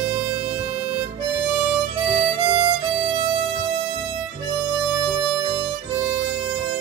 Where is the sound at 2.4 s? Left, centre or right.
Centre.